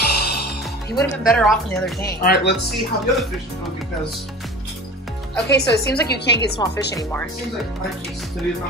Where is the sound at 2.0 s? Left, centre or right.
Left.